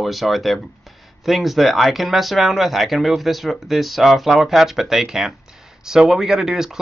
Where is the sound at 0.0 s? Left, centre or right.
Centre.